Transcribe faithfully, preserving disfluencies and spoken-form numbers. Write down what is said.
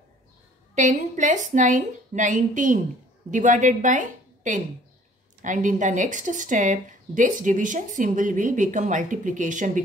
ten plus nine, nineteen divided by ten. And in the next step, this division symbol will become multiplication.